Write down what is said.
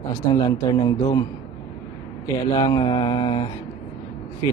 Taas ng lantern ng dome. Kaya lang.